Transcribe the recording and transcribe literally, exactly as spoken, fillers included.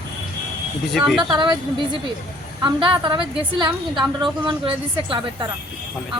BJP. আমরা তারা বিজেপির, আমরা তারা গেছিলাম, কিন্তু আমরা অপমান করে দিছে ক্লাবের তারা। মানে।